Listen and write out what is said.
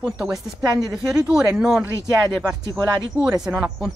Appunto queste splendide fioriture, non richiede particolari cure se non appunto